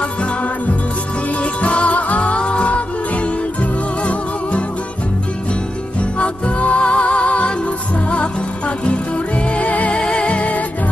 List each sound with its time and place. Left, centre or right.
1.4 s music: left
4.0 s music: left
6.1 s music: left
9.9 s music: left